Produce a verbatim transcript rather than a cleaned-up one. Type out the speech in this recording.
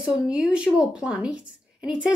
Unusual planet, and it is.